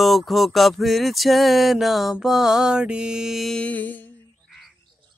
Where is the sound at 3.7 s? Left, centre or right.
Left.